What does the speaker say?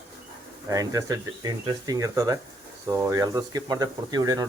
Interesting ಇರ್ತದೆ. So ಎಲ್ಲರೂ skip ಮಾಡದೆ ಪೂರ್ತಿ ವಿಡಿಯೋ ನೋಡಿ.